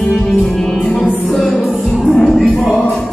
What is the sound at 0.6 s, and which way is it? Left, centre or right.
Music, centre.